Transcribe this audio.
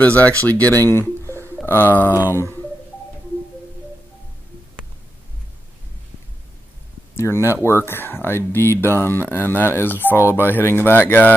Is actually getting your network ID done, and that is followed by hitting that guy.